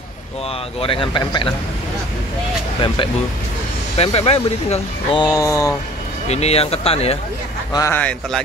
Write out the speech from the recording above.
Wah, gorengan pempek nah. Pempek, Bu. Pempek bae, Bu, ditinggal. Oh, ini yang ketan ya. Wah, entar lagi.